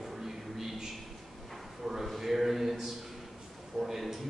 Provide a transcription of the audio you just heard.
For you to reach for a variance for a